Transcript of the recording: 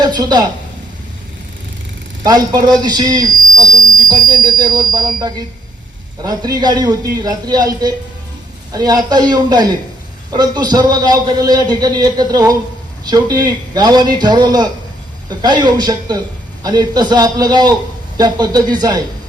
सुद्धा काल परवा दिवशी पासून डिपार्टमेंट येते रोज बालम टाकीत. रात्री गाडी होती, रात्री आलते आणि आताही येऊन राहिले. परंतु सर्व गावकऱ्याला या ठिकाणी एकत्र होऊन शेवटी गावानी ठरवलं तर काही होऊ शकतं आणि तसं आपलं गाव त्या पद्धतीचं आहे.